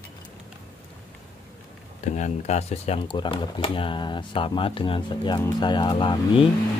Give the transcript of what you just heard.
Dengan kasus yang kurang lebihnya sama dengan yang saya alami.